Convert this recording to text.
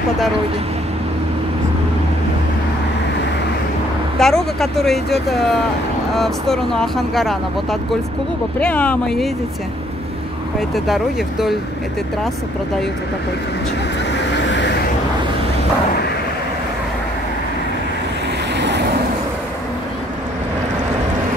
По дороге. Дорога, которая идет в сторону Ахангарана. Вот от гольф-клуба прямо едете по этой дороге, вдоль этой трассы продают вот такой кимчи.